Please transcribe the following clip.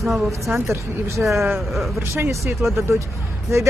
Знову в центр і вже в Рошені світло дадуть. Зайдемо.